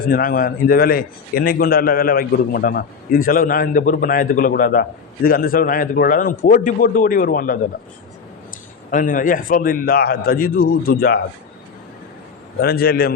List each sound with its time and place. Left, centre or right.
0.0 s a man's voice: left
8.9 s a man's voice: left
12.5 s a man's voice: left